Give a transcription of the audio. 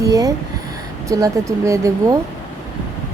দিয়ে চুলাতে তুলে দেব।